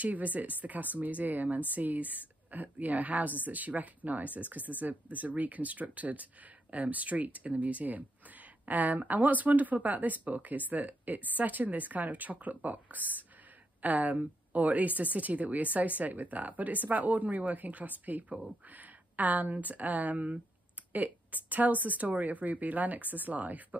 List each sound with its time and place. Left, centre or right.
0.0 s speech: right